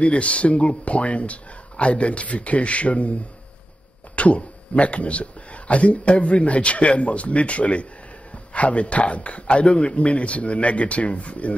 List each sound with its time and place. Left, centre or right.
0.0 s speech: left